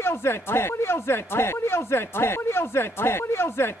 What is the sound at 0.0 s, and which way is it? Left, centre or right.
Speech, left.